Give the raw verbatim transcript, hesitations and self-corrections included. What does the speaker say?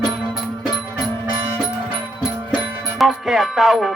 นกแขกเต้า